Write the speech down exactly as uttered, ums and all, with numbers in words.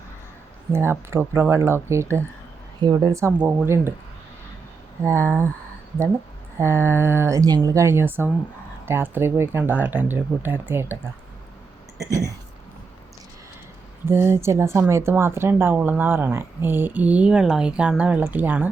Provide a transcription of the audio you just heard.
ഇങ്ങനെ അപ്പുറം ഇപ്പുറം വെള്ളമൊക്കെ ഇട്ട്. ഇവിടെ ഒരു സംഭവം കൂടി ഉണ്ട്. എന്താണ്, ഞങ്ങൾ കഴിഞ്ഞ ദിവസം രാത്രി പോയി കണ്ടതാട്ടോ, എന്റെ ഒരു കൂട്ടുകാരത്തിയായിട്ടൊക്കെ. ഇത് ചില സമയത്ത് മാത്രമേ ഉണ്ടാവുള്ളൂ എന്നാണ് പറയണേ. ഈ ഈ വെള്ളം, ഈ കാണുന്ന വെള്ളത്തിലാണ്.